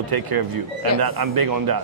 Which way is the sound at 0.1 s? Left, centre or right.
Right.